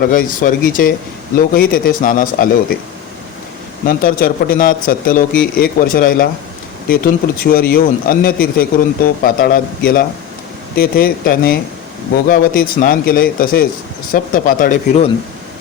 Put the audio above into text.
स्वर्गीचे लोकही तेथे स्नानास आले होते. नंतर चरपटीनाथ सत्यलोकी एक वर्ष राहिला. तेथून पृथ्वीवर येऊन अन्य तीर्थे करून तो पाताळात गेला. तेथे त्याने भोगावतीत स्नान केले. तसेच सप्त पाताळे फिरून.